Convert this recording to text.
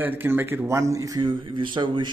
You can make it 1 if you so wish.